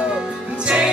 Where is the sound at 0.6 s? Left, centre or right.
Right.